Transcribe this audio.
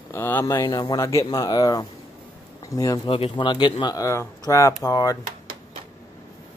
When I get my, let me unplug this. When I get my tripod.